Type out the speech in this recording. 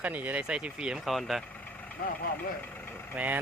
คันนี้จะได้ใส่ทิฟฟี่น้ำเขาอันตะ มาพร้อมเลย แมน